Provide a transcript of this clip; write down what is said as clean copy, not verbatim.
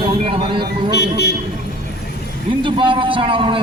வரவேற்பதோடு இந்து பாரத் சேனலுடைய.